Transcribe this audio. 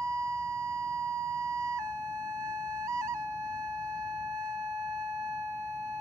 (no speech)